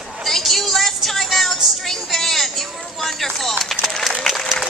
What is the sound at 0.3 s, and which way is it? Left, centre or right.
Music, centre.